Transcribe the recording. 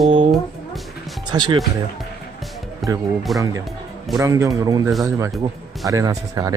사시길 바래요. 그리고 물안경 이런 데서 사지 마시고 아레나 사세요.